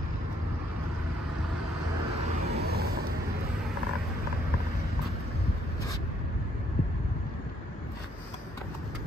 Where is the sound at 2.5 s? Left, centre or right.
Right.